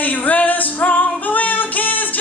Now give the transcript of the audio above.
You read us wrong, but we were kids.